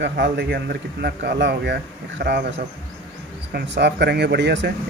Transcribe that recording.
का हाल देखिए, अंदर कितना काला हो गया है, ये ख़राब है सब। इसको हम साफ़ करेंगे बढ़िया से।